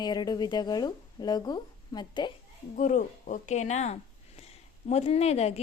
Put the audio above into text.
ಎರಡು ವಿಧಗಳು, ಲಘು ಮತ್ತು ಗುರು. ಓಕೆನಾ? ಮೊದಲನೇದಾಗಿ.